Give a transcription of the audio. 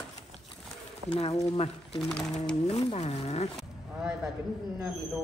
Tina ôm mà, tina nấm bà. Rồi bà chuẩn bị đồ.